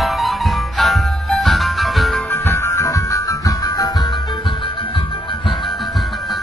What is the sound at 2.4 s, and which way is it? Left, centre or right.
Music, left.